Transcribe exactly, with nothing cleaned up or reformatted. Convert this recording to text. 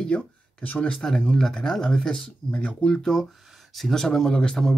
Que suele estar en un lateral, a veces medio oculto. Si no sabemos lo que estamos